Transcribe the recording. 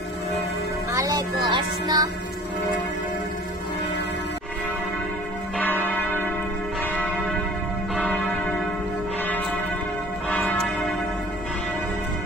Ale głośno.